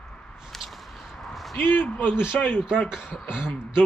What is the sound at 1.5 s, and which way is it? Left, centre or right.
Speech, left.